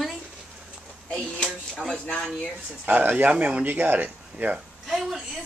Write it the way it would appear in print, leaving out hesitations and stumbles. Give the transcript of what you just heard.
8 years, almost 9 years since. Yeah, I mean when you got it. Yeah. Hey, what is?